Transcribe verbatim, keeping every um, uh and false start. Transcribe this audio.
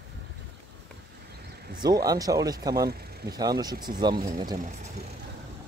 So anschaulich kann man mechanische Zusammenhänge demonstrieren.